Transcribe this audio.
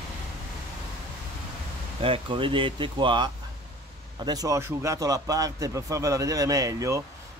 Ecco, vedete qua. Adesso ho asciugato la parte per farvela vedere meglio.